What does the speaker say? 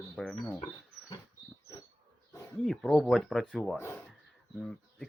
Якби, ну, і пробувати працювати.